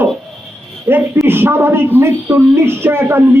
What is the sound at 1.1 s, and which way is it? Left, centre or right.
A man's voice, right.